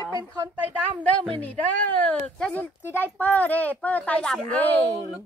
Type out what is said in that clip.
เป็นคนไตดำเด้อมื้อนี้เด้อ เจ้าสิได้เปอร์เด้ เปอร์ไตดำเด้ ลูก